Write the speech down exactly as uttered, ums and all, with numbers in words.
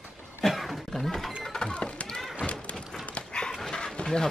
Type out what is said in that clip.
Cảnh.